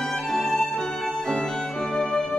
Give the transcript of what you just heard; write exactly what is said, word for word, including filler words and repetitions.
(no speech)